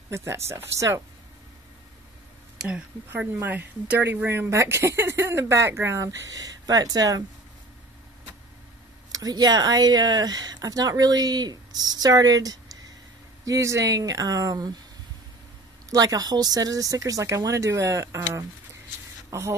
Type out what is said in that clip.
With that stuff. So, pardon my dirty room back in the background, but yeah, I've not really started using like a whole set of the stickers. Like I want to do a whole